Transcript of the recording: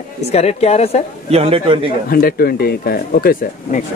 इसका रेट क्या आ रहा है सर? ये 120 का। 120 का है। Okay sir, next.